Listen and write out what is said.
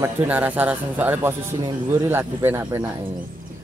Medun aras-arasen soalnya posisi ning dhuwur lagi penak-penake.